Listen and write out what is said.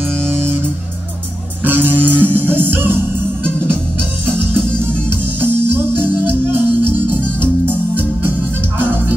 (no speech)